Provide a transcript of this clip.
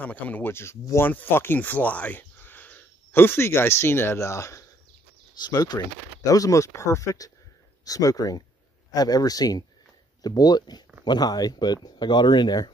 Time I come in the woods, there's one fucking fly. Hopefully you guys seen that smoke ring. That was the most perfect smoke ring I've ever seen. The bullet went high, but I got her in there.